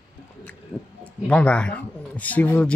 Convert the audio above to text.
Bon bah, si vous.